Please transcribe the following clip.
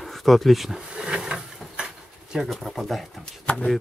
Что отлично. Тяга пропадает там что-то.